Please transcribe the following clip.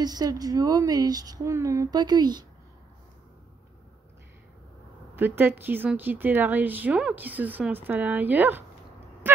Celle du haut, mais les Schtroumpfs n'en ont pas cueilli. Peut-être qu'ils ont quitté la région, qu'ils se sont installés ailleurs.